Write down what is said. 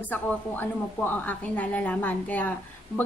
Ako kung ano mo po ang aking nalalaman. Kaya, kumbaga,